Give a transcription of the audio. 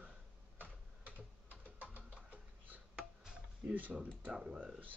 YouTube downloads.